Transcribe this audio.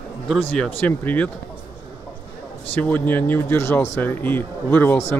Друзья, всем привет! Сегодня не удержался и вырвался.